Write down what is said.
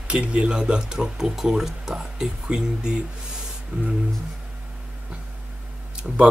Che gliela dà troppo corta e quindi va.